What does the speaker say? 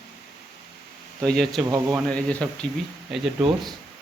তো এই যে হচ্ছে ভগবানের এই যে সব টিভি, এই যে ডোরস।